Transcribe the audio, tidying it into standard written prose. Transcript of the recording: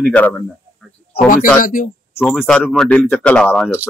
नहीं करा मैंने। 24 तारीख में डेली चक्कर लगा रहा हूँ। जब से।